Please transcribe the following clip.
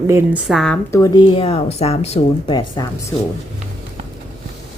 เด่น3ตัวเดียว 30830